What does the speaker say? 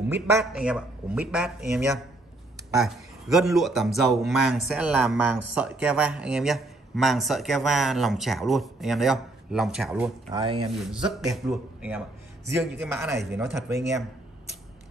Mid bát anh em ạ, của mid bát anh em nhé. Gân lụa tẩm dầu, màng sẽ là màng sợi keva anh em nhé, màng sợi keva lòng chảo luôn anh em thấy không, lòng chảo luôn. Đấy, anh em nhìn rất đẹp luôn anh em ạ. Riêng những cái mã này thì nói thật với anh em,